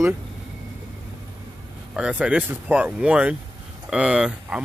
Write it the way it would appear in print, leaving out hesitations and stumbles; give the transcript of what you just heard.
Like I said, this is part one. I